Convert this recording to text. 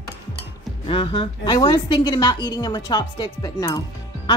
I was thinking about eating them with chopsticks, but no.